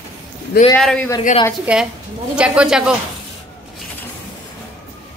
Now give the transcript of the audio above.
दो यार अभी बर्गर आ चुका है। चको चको।